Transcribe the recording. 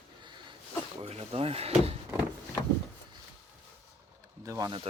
Так виглядає. Дивани.